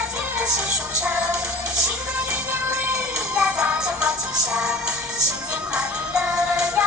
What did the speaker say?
听得心舒畅。新的一年里呀，大家欢吉祥，新年快乐呀。